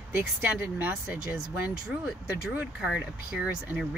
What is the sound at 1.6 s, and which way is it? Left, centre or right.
Speech, centre.